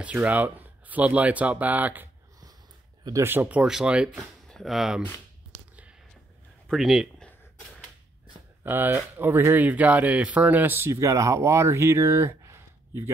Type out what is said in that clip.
Throughout, floodlights out back, additional porch light. Pretty neat. Over here you've got a furnace, you've got a hot water heater, you've